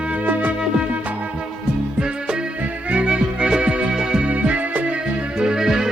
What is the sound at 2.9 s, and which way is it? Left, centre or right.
Music, right.